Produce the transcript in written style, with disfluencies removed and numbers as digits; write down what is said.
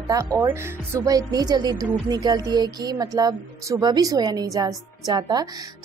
और सुबह इतनी जल्दी धूप निकलती है कि मतलब सुबह भी सोया नहीं जाता।